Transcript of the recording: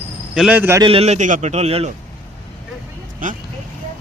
ಎಲ್ಲ ಐತೆ ಗಾಡಿಯಲ್ಲಿ? ಎಲ್ಲೈತೆ ಈಗ ಪೆಟ್ರೋಲ್ ಹೇಳು. ಹಾಂ.